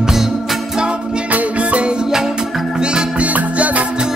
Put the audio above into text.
They say your feet is just too.